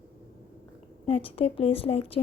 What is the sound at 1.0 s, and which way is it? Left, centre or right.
Speech, left.